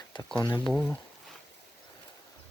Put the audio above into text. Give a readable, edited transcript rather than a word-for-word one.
Такого не було.